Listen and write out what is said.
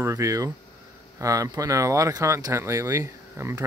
Review. I'm putting out a lot of content lately. I'm trying.